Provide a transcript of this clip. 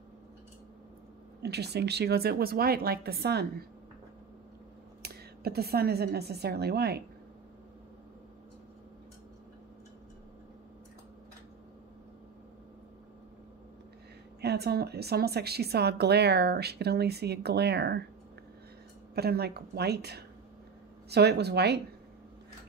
Interesting. She goes, it was white like the sun. But the sun isn't necessarily white. Yeah, it's almost like she saw a glare, or she could only see a glare. But I'm like, white? So it was white?